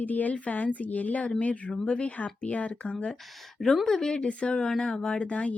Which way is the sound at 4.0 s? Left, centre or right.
Left.